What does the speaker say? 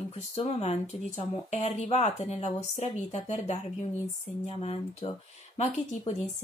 In questo momento, diciamo, è arrivata nella vostra vita per darvi un insegnamento. Ma che tipo di insegnamento?